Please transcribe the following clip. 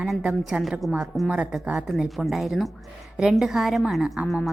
ആനന്ദം ചന്ദ്രകുമാർ ഉമ്മറത്ത് കാത്തുനിൽപ്പുണ്ടായിരുന്നു. രണ്ട് ഹാരമാണ് അമ്മ.